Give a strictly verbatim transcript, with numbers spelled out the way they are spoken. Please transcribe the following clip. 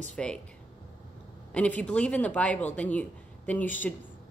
Is fake. And if you believe in the Bible, then you then you should.